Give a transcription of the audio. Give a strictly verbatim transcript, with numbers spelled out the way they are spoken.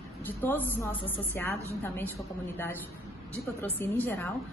De todos os nossos associados, juntamente com a comunidade de Patrocínio em geral.